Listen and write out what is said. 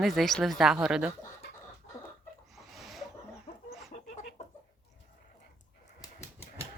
Вони зайшли в загороду.